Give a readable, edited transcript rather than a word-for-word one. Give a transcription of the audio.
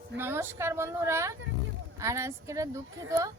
নমস্কার বন্ধুরা, আর আজকের দুঃখিত।